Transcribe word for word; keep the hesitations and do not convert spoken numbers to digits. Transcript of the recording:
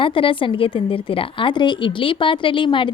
ಆ ಥರ ಸಂಡಿಗೆ ತಿಂದಿರ್ತೀರ. ಆದರೆ ಇಡ್ಲಿ ಪಾತ್ರೆಯಲ್ಲಿ ಮಾಡಿದ.